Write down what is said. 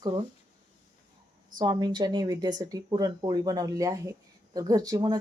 करून स्वामींच्या नैवेद्यासाठी पुरणपोळी बनवलेली आहे. तर घरची म्हणत.